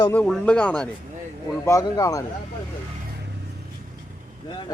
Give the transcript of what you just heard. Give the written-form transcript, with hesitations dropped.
ഒന്ന് ഉള്ളു കാണാനേ, ഉൾഭാഗം കാണാനേ.